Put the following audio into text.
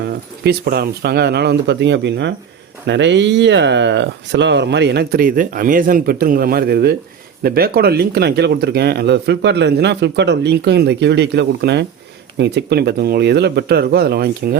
Piece போட ஆரம்பிச்சிட்டாங்க. அதனால் வந்து பார்த்திங்க அப்படின்னா நிறைய செலவாகிற மாதிரி எனக்கு தெரியுது. அமேசான் பெட்டுங்கிற மாதிரி தெரியுது. இந்த பேக்கோட லிங்க் நான் கீழே கொடுத்துருக்கேன். அதில் ஃப்ளிப்கார்ட்டில் இருந்துச்சுன்னா ஃப்ளிப்கார்ட்டோட லிங்க்கும் இந்த வீடியோ கீழே கொடுக்குறேன். நீங்கள் செக் பண்ணி பார்த்துங்க. உங்களுக்கு எதில் பெட்டராக இருக்கோ அதில் வாங்கிக்கோங்க.